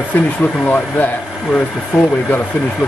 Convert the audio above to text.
Finish looking like that, whereas before we got a finish looking